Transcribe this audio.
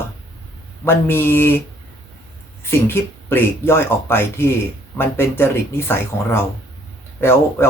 มันมี สิ่งที่ปลีกย่อยออกไปที่มันเป็นจริตนิสัยของเรา แล้ว